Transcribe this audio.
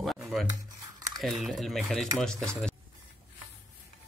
Bueno, el mecanismo este se